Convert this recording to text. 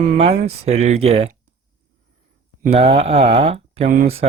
만 셀게 나아 병사.